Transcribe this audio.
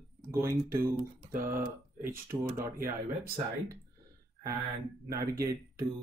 Going to the h2o.ai website and navigate to